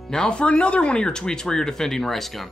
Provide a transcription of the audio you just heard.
Now for another one of your tweets where you're defending RiceGum.